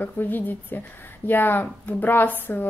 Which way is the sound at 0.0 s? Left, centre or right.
Left.